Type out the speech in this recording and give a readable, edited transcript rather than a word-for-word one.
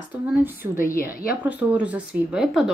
Вони всюди є. Я просто говорю за свій випадок.